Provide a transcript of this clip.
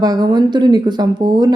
భగవంతుడు నీకు సంపూర్ణ.